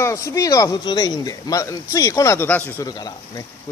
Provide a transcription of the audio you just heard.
スピードは普通でいいんで、ま、次この後ダッシュするからね。